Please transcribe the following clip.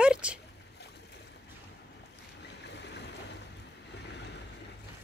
Arch.